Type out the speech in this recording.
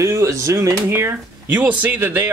Do zoom in here. You will see that they